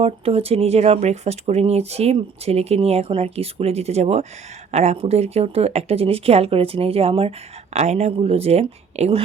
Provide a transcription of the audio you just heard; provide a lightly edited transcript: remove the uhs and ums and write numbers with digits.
তো হচ্ছে নিজেরাও ব্রেকফাস্ট করে নিয়েছি, ছেলেকে নিয়ে এখন আর কি স্কুলে দিতে যাব। আর আপুদেরকেও তো একটা জিনিস খেয়াল করেছেন, এই যে আমার আয়নাগুলো যে এগুলো।